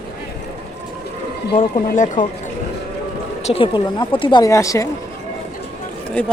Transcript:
বড় কোনো লেখক চোখে পড়লো না, প্রতিবারই আসে। তো এবার।